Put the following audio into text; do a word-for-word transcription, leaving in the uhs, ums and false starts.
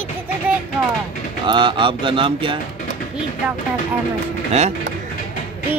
देखो। आ, आपका नाम क्या है? डॉक्टर अहमद। हैं?